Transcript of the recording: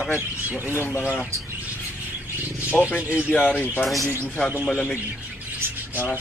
Jacket yung inyong mga open aviary para hindi masyadong malamig. Para